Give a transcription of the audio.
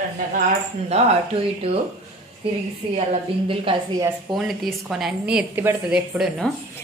ఎలా ఆడుతుందో అటు ఇటు తిరిగిసి అలా బిందులు కాసి ఆ స్పూన్లు తీసుకొని అన్నీ ఎత్తి పెడుతుంది ఎప్పుడూను.